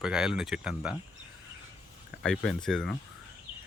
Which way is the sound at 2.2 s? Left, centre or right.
Centre.